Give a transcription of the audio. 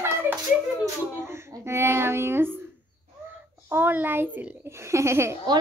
Vean, amigos. Hola, Isile.